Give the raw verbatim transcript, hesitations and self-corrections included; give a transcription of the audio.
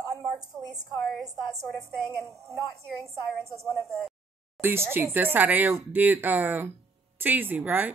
Unmarked police cars, that sort of thing, and not hearing sirens was one of the Police chief. That's how they did uh Teasy, right?